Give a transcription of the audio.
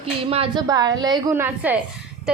की माझं बाळ लय गुणाचं आहे.